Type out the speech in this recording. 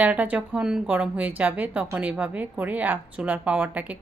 তেলটা যখন গরম হয়ে যাবে তখন এভাবে করে চুলার পাওয়ারটাকে